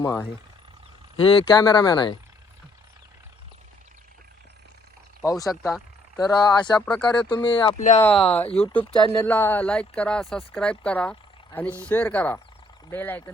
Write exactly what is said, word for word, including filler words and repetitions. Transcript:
आहे. हे कॅमेरामॅन आहे, पाहू शकता. तर अशा प्रकारे तुम्ही आपल्या यूट्यूब चॅनलला लाईक करा, सबस्क्राईब करा आणि शेअर करा. Bell icon.